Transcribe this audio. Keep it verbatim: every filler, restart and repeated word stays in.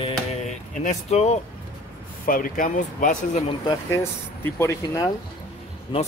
Eh, en esto fabricamos bases de montajes tipo original. No.